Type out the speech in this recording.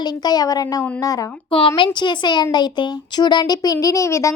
ఇంకా ఎవరన్నా ఉన్నారా? కామెంట్ చేసేయండి. అయితే చూడండి, పిండిని ఈ విధంగా.